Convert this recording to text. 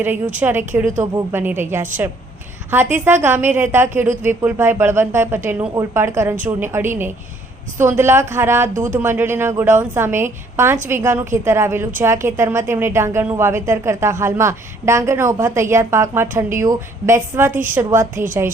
રહ્યું છે અને ખેડૂતો ભોગ બની રહ્યા છે. હાથીસા ગામે રહેતા ખેડૂત વિપુલભાઈ બળવંતભાઈ પટેલનું ઓલપાડ કરંજ રોડને અડીને સોંદલા ખારા દૂધ મંડળીના ગોડાઉન સામે 5 વીઘાનું ખેતર આવેલું છે. આ ખેતરમાં તેમણે ડાંગરનું વાવેતર કરતા હાલમાં ડાંગરના ઊભા તૈયાર પાકમાં ઠંડીઓ બેસવાથી શરૂઆત થઈ જાય.